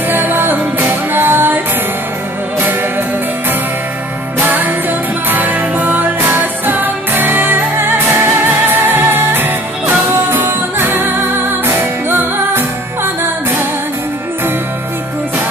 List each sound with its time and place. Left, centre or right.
0.1 s music: right
4.4 s music: right